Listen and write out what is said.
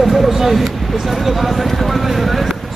Solo sí. Un saludo para Felipe.